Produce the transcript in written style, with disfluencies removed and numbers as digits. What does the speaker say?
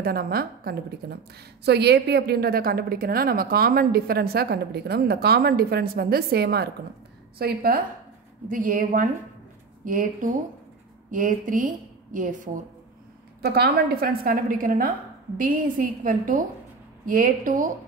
நம்ம கண்டுபிடிக்கணும். So AB அப்படின்றத கண்டுபிடிக்கணும்னா நம்ம காமன் டிஃபரன்ஸாக கண்டுபிடிக்கணும். இந்த காமன் டிஃபரன்ஸ் வந்து சேமாக இருக்கணும். ஸோ இப்போ இது A1, A2, A3, A4. இப்போ காமன் டிஃபரன்ஸ் கண்டுபிடிக்கணும்னா D is equal to A2.